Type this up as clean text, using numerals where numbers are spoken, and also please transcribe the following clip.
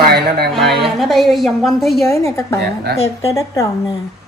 Bay, nó đang bay. À, nó bay vòng quanh thế giới nè các bạn, theo trái đất tròn nè.